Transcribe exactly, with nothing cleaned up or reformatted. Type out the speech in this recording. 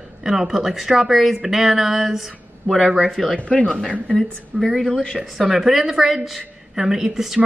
And I'll put like strawberries, bananas, whatever I feel like putting on there. And it's very delicious. So I'm gonna put it in the fridge and I'm gonna eat this tomorrow.